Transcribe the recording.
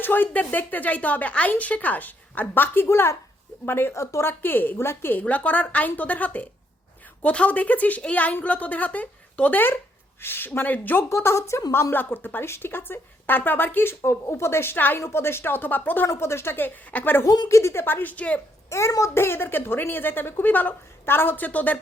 শহীদদের দেখতে যাইতে হবে, আইন শেখাস। আর বাকিগুলার মানে তোরা কে, এগুলা কে, এগুলা করার আইন তোদের হাতে? কোথাও দেখেছিস এই আইনগুলো তোদের হাতে? তোদের মানে যোগ্যতা হচ্ছে মামলা করতে পারিস, ঠিক আছে, তারপর আবার কি উপদেষ্টা, আইন উপদেষ্টা অথবা প্রধান উপদেষ্টাকে একবারে হুমকি দিতে পারিস যে এর মধ্যে এদেরকে ধরে নিয়ে যেতে হবে, খুবই ভালো। তারা হচ্ছে তোদের।